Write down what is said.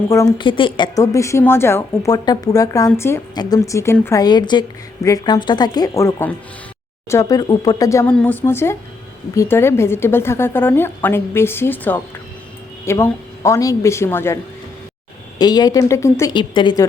গরম খেতে এত বেশি মজা, উপরটা পুরা ক্রাঞ্চি, একদম চিকেন ফ্রাইয়ের যে ব্রেড ক্রাম্বসটা থাকে ওরকম। চপের উপরটা যেমন মুচমুচে, ভিতরে ভেজিটেবল থাকার কারণে অনেক বেশি সফট এবং অনেক বেশি মজার। এই আইটেমটা কিন্তু ইফতারিতে।